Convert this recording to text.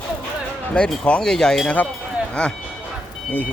เล่นของใหญ่ๆนะครับ นี่คือ